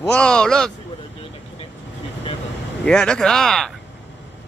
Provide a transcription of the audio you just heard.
Whoa, look. See what they're doing, they're connecting two together. Yeah, look at that.